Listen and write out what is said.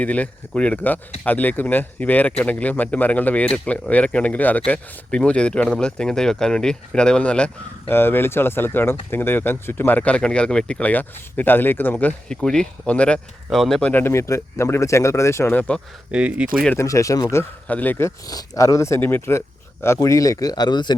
രീതിയിൽ കുഴിയെടുക്കുക. അതിലേക്ക് പിന്നെ ഈ വേരൊക്കെ ഉണ്ടെങ്കിൽ, മറ്റ് മരങ്ങളുടെ വേരൊക്കെ ഉണ്ടെങ്കിൽ അതൊക്കെ റിമൂവ് ചെയ്തിട്ട് വേണം നമ്മൾ തെങ്ങിൻ തൈ വെക്കാൻ വേണ്ടി. പിന്നെ അതേപോലെ നല്ല വെളിച്ചമുള്ള സ്ഥലത്ത് വേണം തെങ്ങിൻ തൈ വെക്കാൻ. ചുറ്റും മരക്കാലൊക്കെ ഉണ്ടെങ്കിൽ അതൊക്കെ വെട്ടിക്കളയുക. എന്നിട്ട് അതിലേക്ക് നമുക്ക് ഈ കുഴി 1.2 മീറ്റർ, നമ്മുടെ ഇവിടെ ചെങ്കൽ പ്രദേശമാണ്. അപ്പോൾ ഈ കുഴി എടുത്തതിന് ശേഷം നമുക്ക് അതിലേക്ക് 60 സെൻറ്റിമീറ്റർ, ആ കുഴിയിലേക്ക് 60